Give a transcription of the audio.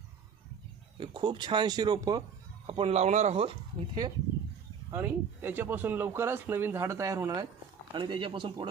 हे खूप छानशी रोपं आपण लावणार आहोत इथे आणि त्याच्यापासून लवकरच नवीन झाडं तयार होणार आहेत आणि त्याच्यापासून पुढं.